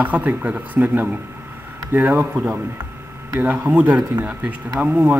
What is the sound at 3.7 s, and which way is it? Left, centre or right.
Speech, right.